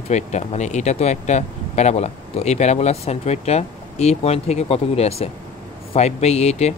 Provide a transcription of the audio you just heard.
সেন্ট্রয়েডটা, মানে এটা তো একটা প্যারাবোলা, তো এই প্যারাবোলার সেন্ট্রয়েডটা এই পয়েন্ট থেকে কত দূরে আছে? 5/8-এ।